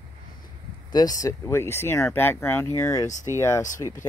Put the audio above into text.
This, what you see in our background here, is the sweet potato.